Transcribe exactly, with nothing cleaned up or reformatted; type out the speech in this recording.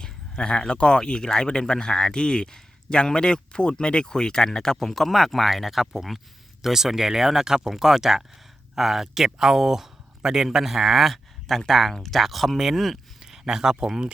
นะฮะแล้วก็อีกหลายประเด็นปัญหาที่ยังไม่ได้พูดไม่ได้คุยกันนะครับ ผมก็มากมายนะครับผมโดยส่วนใหญ่แล้วนะครับ ผมก็จะ เก็บเอาประเด็นปัญหาต่างๆ จากคอมเมนต์นะครับผม